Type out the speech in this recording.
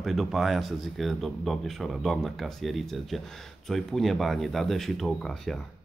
Păi după aia să zică domnișoara, doamna casieriță, zice, ți-o pune banii, dar dă și tu o cafea.